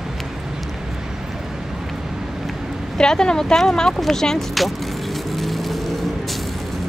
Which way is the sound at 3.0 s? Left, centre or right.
Centre.